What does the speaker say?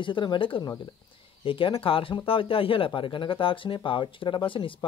24 වැඩ කරනවා කියලා. ඒ කියන්නේ කාර්යක්ෂමතාවය ඉතා ඉහළයි. පරිගණක තාක්ෂණය පාවිච්චි කරාට පස්සේ.